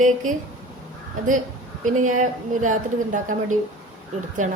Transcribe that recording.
അത് പിന്നെ ഞാൻ രാത്രി ഇത് ഉണ്ടാക്കാൻ വേണ്ടി എടുത്തതാണ്.